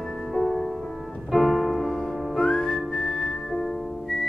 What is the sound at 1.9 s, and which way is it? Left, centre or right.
Music, centre.